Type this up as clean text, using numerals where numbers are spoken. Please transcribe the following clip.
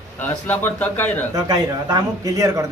हसला पर त काई र? त काई र? आता हम क्लियर कर।